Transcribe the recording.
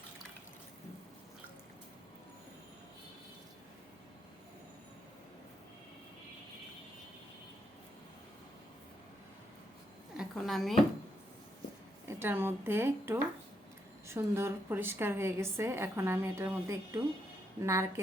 এখন আমি এটার মধ্যে একটু সুন্দর পরিষ্কার হয়ে গেছে। এখন আমি এটার মধ্যে একটু নারকেল।